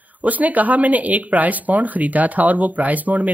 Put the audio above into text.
उसने कहा, मैंने एक प्राइस बॉन्ड खरीदा था और वो प्राइस बॉन्ड।